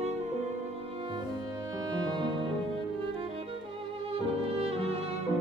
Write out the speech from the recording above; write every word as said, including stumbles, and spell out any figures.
(no speech)